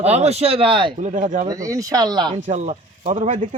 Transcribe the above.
অবশ্যই ভাই, খুলে দেখা যাবে তো? ইনশাআল্লাহ। ইনশাআল্লাহ। বাদর ভাই দেখতে।